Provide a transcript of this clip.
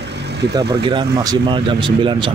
Kita perkiraan maksimal jam 9.